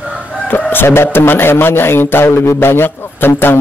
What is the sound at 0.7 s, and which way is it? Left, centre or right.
A man's voice, left.